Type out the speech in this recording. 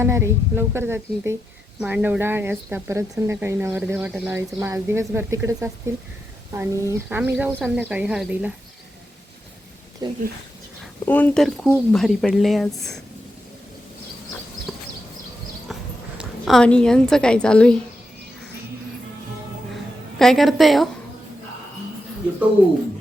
जाणार आहे, लवकर जातील ते. मांडव डाळे असता, परत संध्याकाळी नवरदेव वाटा लावायचं. मग आज दिवसभर तिकडेच असतील आणि आम्ही जाऊ संध्याकाळी हळदीला. चल, ऊन तर खूप भारी पडले आज. आणि यांचं काय चालू आहे? काय करताय हो?